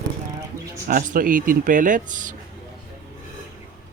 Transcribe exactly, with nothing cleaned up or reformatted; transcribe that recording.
Astro eighteen pellets.